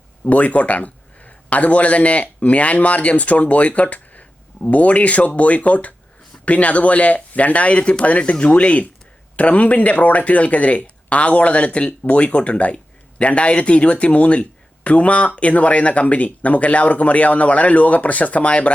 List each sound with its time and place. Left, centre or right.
0.3 s a man's voice: left